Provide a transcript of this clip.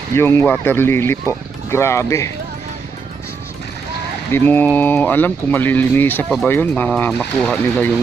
Yung water lily po. Grabe. Di mo alam kung malilinisan pa ba yun, makuha nila yung